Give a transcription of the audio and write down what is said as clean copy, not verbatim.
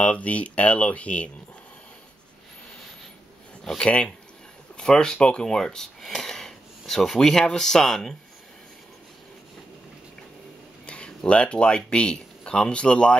Of the Elohim. Okay? First spoken words. So if we have a sun, let light be. Comes the light.